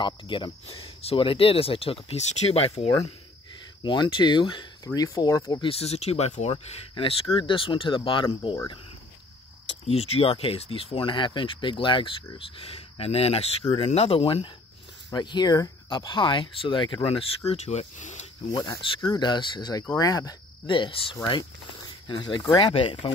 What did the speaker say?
To get them. So what I did is I took a piece of 2x4, 1, 2, 3, 4, 4 pieces of 2x4, and I screwed this one to the bottom board. Used GRKs, these 4.5 inch big lag screws. And then I screwed another one right here up high so that I could run a screw to it. And what that screw does is I grab this, right? And as I grab it, if I